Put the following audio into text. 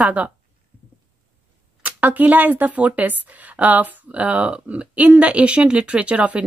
Saga. Akela is the fortress in the ancient literature of